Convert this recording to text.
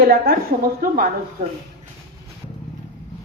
এলাকার সমস্ত মানুষজন।